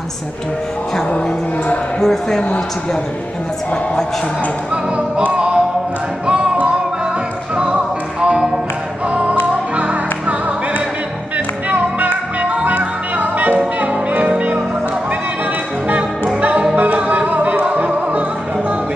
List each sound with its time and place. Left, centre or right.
0.9 s speech: centre
4.9 s music: right
9.0 s music: right
16.3 s music: right
17.7 s opera: right